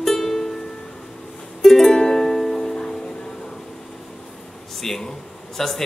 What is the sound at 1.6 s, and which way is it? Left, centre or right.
Music, centre.